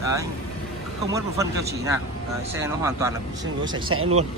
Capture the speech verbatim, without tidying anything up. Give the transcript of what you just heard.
Đấy, không mất một phân keo chỉ nào. Đấy, xe nó hoàn toàn là tương đối sạch sẽ luôn.